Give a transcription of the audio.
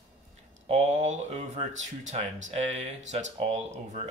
All over 2 times a, so that's all over